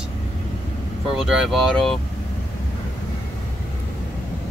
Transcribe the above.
Four-wheel drive auto.